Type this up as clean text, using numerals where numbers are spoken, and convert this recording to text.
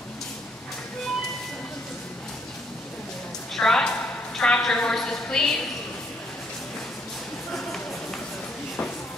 Trot. Trot your horses, please.